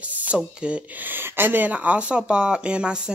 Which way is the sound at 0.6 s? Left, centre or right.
Centre.